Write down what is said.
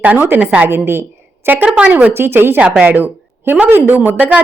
తనూ తినసాగింది. చక్రపాణి వచ్చి చెయ్యి చాపాడు. హిమబిందు ముద్దగా